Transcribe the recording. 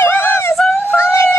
Yes!